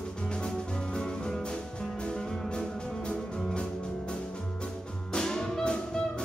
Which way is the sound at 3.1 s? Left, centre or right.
Left.